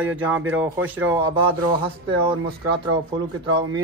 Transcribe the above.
जहाँ भी रहो, खुश रहो, आबाद रहो, हंसते और मुस्कुराते रहो, फूलों की तरह। उम्मीद।